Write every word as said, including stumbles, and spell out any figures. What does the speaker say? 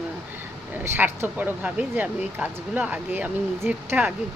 স্বার্থপরভাবে যে আমি ওই কাজগুলো আগে, আমি নিজেরটা আগে।